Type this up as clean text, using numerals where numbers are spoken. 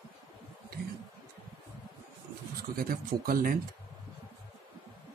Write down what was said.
ठीक है, उसको कहते हैं फोकल लेंथ।